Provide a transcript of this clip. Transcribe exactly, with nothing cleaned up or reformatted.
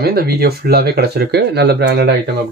இந்த வீடியோ ஃபுல்லாகவே கிடச்சிருக்கு. நல்ல பிராண்டட் ஐட்டம்.